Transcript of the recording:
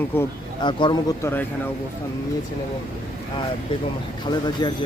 কর্মকর্তারা এখানে অবস্থান নিয়েছেন এবং বেগম খালেদা জিয়ার যে